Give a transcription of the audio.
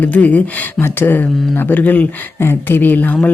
பொழுது மற்ற நபர்கள் தேவையில்லாமல்.